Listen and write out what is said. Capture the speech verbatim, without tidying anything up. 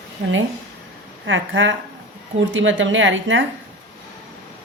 અને આખા કુર્તીમાં તમને આ રીતના.